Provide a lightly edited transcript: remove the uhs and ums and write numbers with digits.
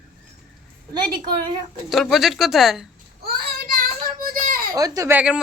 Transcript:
Ready করে। তোর project কোথায়? ও, এটা আমার প্রজেক্ট। ওই তো ব্যাগের।